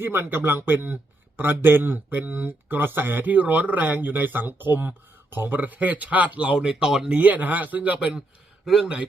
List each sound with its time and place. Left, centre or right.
0.0 s speech: right; by 8.2 s centre
8.6 s speech: centre